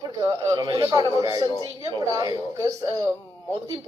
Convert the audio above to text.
Perquè una cosa molt senzilla, però que és molt important.